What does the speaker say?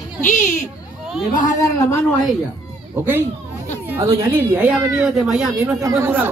Y le vas a dar la mano a ella, ¿ok? A doña Lidia, ella ha venido desde Miami, es nuestra juez jurado.